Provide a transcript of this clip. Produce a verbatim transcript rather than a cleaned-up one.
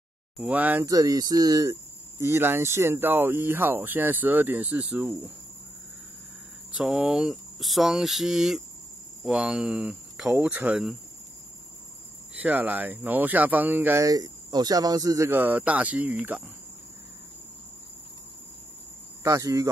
午安，这里是宜兰县道一号，现在十二点四十五，从双溪往头城下来，然后下方应该哦，下方是这个大溪渔港，大溪渔港。